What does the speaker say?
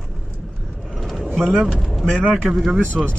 मतलब मैं ना कभी कभी सोचता।